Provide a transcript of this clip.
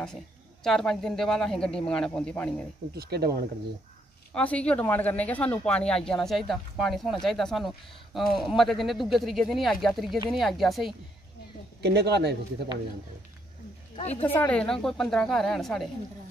असें 4-5 दिन दे बाद असें गड्डी मंगाना पौंदी पानियै दी। हून तुस केह् डिमांड करदे ओ? अस इ'यो डिमांड करने कि सानूं पानी आई जाना चाहिदा, पानी थ्होना चाहिदा सानूं। मते दिन, दूए त्रिये दिन ही आई जा, त्रिये दिन ही आई जा स्हेई। किन्ने घर न इत्थै जित्थै पानी आंदा ऐ? इत्थै साढ़े न कोई 15 घर हैन साढ़े।